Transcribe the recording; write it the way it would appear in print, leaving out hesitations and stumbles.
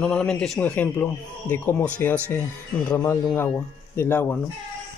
Normalmente es un ejemplo de cómo se hace un ramal de un agua, del agua, ¿no?